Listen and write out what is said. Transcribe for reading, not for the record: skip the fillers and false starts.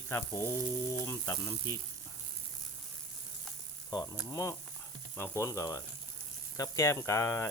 ครับผม ตำน้ำพริก ทอดเหมาะๆ บางคนก็ว่ากับแกล้มกา